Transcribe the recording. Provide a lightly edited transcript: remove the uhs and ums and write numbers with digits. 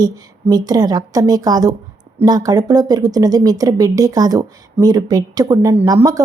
మిత్ర రక్తమే కాదు, నా కడుపులో పెరుగుతున్నది మిత్ర బిడ్డే కాదు, మీరు పెట్టుకున్న నమ్మకం.